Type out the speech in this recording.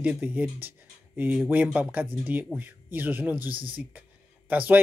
Ndiye the head wemba, mukadzi ndiye uyu. Izvo zvinonzwisisika. That's why.